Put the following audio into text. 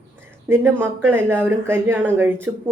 നിന്റെ മക്കളെല്ലാവരും കല്യാണം കഴിച്ച്.